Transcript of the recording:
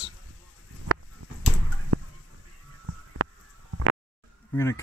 I'm going to